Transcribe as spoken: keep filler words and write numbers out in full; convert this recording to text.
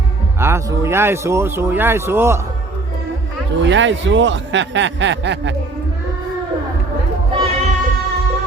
อ่ะสู่ยายสู่สู่ยายสู่ สู่ยายสู่